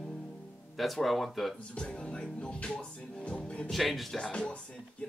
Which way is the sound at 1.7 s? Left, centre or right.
Centre.